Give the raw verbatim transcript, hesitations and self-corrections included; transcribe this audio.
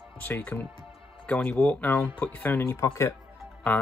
So you can go on your walk now, put your phone in your pocket.